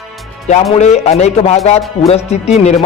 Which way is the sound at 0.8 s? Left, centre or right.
Left.